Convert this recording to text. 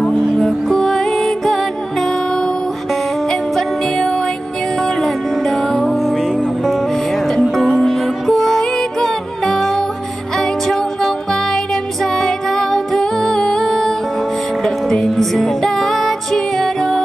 Ở cuối cơn đau, em vẫn yêu anh như lần đầu. Tận cùng ở cuối cơn đau, ai trông ngóng ai đêm dài thao thức. Đoạn tình giờ đã chia đôi.